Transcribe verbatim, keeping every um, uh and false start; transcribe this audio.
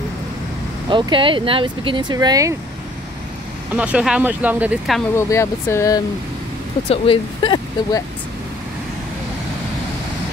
Okay, now it's beginning to rain. I'm not sure how much longer this camera will be able to um, put up with the wet.